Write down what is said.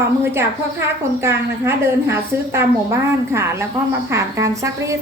มือจากพ่อค้าคนกลางนะคะ เดินหาซื้อตามหมู่บ้านค่ะ แล้วก็มาผ่านการซักรีด